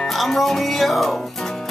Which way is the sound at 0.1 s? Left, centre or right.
Centre.